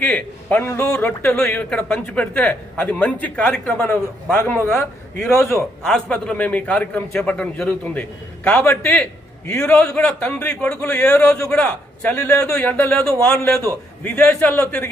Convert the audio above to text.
పండ్లు రొట్టెలు ఇక్కడ పంచి పెడితే అది మంచి కార్యక్రమాన్ని భాగముగా ఈరోజు ఆసుపత్రిలో మేము ఈ కార్యక్రమం చేపట్టడం జరుగుతుంది. కాబట్టి ఈ రోజు కూడా తండ్రి కొడుకులు ఏ రోజు కూడా చలి లేదు, ఎండ లేదు, వాన లేదు, విదేశాల్లో తిరిగి.